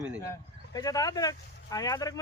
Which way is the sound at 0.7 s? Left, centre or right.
Centre.